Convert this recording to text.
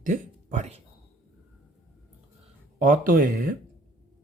পারি। অতএব।